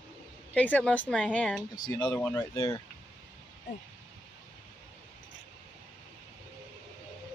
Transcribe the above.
Takes up most of my hand. You can see another one right there.